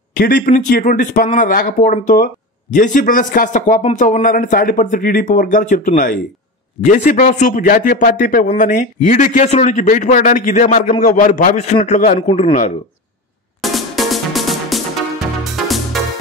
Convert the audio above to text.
TDP నుంచి ఎటువంటి స్పందన రాకపోవడంతో జేసీ బ్రదర్స్ కాస్త కోపంతో ఉన్నారని తాడిపత్రి టీడీపీ వర్గాలు చెబుతున్నాయి. జేసీ బ్రదర్స్ చూపు జాతీయ పార్టీపై ఉందని, ఈడీ కేసుల నుంచి బయటపడడానికి ఇదే మార్గంగా వారు భావిస్తున్నట్లుగా అనుకుంటున్నారు.